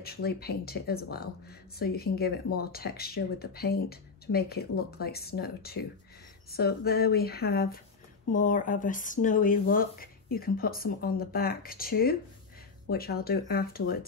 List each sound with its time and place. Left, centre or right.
0.0 s speech: left